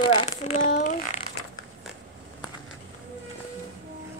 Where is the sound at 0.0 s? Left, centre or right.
Left.